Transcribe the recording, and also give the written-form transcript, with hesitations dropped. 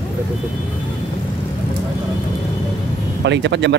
Udah tutup. Paling cepat jam berapa?